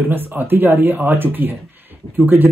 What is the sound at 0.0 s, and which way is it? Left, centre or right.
Speech, right.